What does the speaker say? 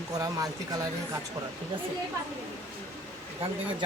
করা, multi colouring কাজ করা, ঠিক আছে? এখান থেকে।